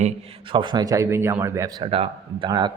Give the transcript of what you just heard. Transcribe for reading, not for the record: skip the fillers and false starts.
সবসময় চাইবেন যে আমার ব্যবসাটা দাঁড়াক।